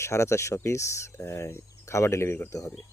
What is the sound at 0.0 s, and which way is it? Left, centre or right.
Speech, left.